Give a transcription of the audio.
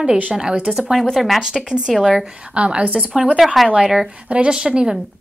Foundation. I was disappointed with their Matchstick Concealer. I was disappointed with their highlighter that I just shouldn't even